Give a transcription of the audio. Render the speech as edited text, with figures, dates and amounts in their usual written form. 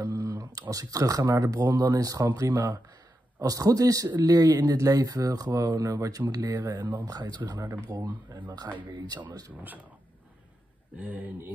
Als ik terug ga naar de bron, dan is het gewoon prima. Als het goed is, leer je in dit leven gewoon wat je moet leren. En dan ga je terug naar de bron en dan ga je weer iets anders doen of zo. En